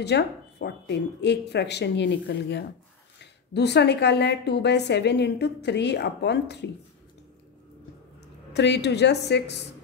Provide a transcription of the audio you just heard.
जा 14, एक फ्रैक्शन ये निकल गया। दूसरा निकालना है 2/7 into 3/3, 3 2 जा 6।